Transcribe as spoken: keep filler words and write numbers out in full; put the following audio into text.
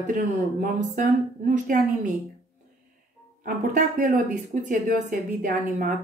Bătrânul Momsen nu știa nimic. Am purtat cu el o discuție deosebit de animată.